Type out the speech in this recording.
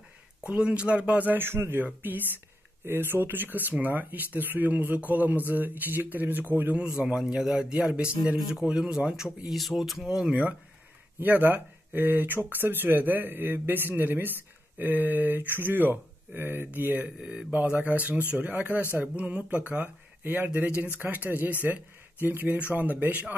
Kullanıcılar bazen şunu diyor. Biz soğutucu kısmına işte suyumuzu, kolamızı, içeceklerimizi koyduğumuz zaman ya da diğer besinlerimizi koyduğumuz zaman çok iyi soğutma olmuyor. Ya da çok kısa bir sürede besinlerimiz çürüyor diye bazı arkadaşlarımız söylüyor. Arkadaşlar bunu mutlaka eğer dereceniz kaç derece ise, diyelim ki benim şu anda 5.